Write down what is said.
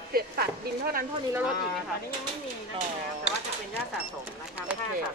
ตัดบินเท่านั้นเท่านี้แล้วลดอีกไหมคะ ตอนนี้ยังไม่มีนะครับแต่ว่าจะเป็นยอดสะสมนะครับ โอเค ค่าสะ